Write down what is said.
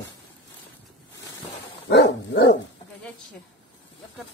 Горячие. Я